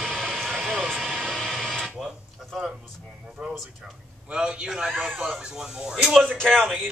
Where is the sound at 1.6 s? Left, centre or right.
Centre.